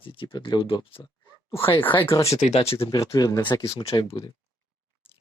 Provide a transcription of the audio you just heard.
Типу, для удобства. Ну, хай, коротше, той датчик температури на всякий случай буде.